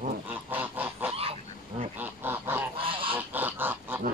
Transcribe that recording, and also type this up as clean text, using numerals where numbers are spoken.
(no speech)